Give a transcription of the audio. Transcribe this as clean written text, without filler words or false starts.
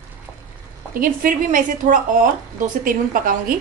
लेकिन फिर भी मैं इसे थोड़ा और 2 से 3 मिनट पकाऊंगी।